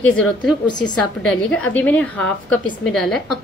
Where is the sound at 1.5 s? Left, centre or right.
Centre.